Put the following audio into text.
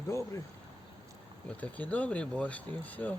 Добрі. Отакі добрі борщ і все.